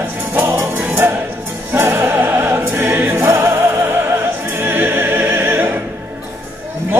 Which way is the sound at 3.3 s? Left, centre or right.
Right.